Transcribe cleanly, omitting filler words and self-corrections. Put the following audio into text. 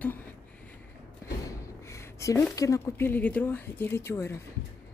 Селедки накупили ведро 9 евро.